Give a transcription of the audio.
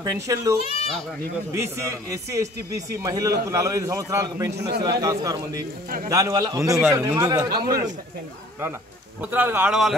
పెన్షన్లు BC, SC, ST, BC మహిళలకు 45 సంవత్సరాలకు పెన్షన్ వచ్చేదానికి ఆస్కారం ఉంది. దానివల్ల సంవత్సరాలకు ఆడవాళ్ళ.